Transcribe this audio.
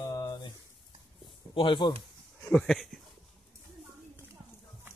Ni. Pu Haifeng.